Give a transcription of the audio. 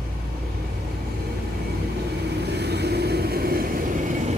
(no speech)